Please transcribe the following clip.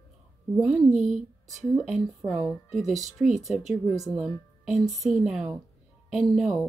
Run ye to and fro through the streets of Jerusalem, and see now, and know.